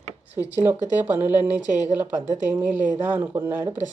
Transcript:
Switch నొక్కితే పనులన్నీ చేయగల పద్ధతేమీ లేదా అనుకున్నాడు.